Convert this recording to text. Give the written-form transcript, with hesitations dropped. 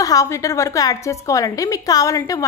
Half litre వరకు add చేసుకోవాలండి. మీకు కావాలంటే